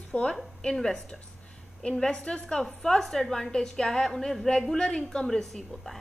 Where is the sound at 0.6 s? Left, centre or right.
Centre.